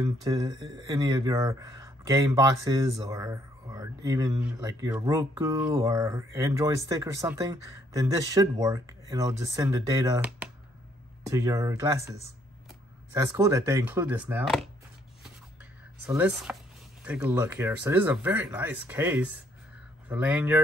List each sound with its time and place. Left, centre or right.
0.0 s speech: centre
16.1 s speech: centre